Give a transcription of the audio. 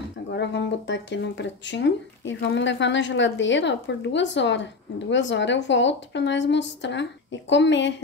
Agora vamos botar aqui num pratinho e vamos levar na geladeira, ó, por 2 horas. Em 2 horas eu volto pra nós mostrar e comer.